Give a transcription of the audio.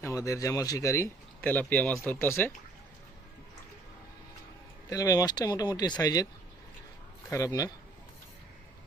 আমাদের জামাল শিকারি তেলাপিয়া মাছ ধরতেছে। তেলাপিয়া মাছটা মোটামুটি সাইজের, খারাপ না।